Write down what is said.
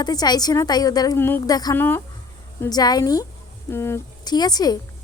চাইছে না, তাই ওদের মুখ দেখানো যায়নি। ঠিক আছে।